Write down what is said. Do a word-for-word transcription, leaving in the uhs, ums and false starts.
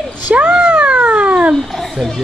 Good job.